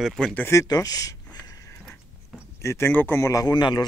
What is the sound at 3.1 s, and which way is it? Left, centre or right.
Speech, left.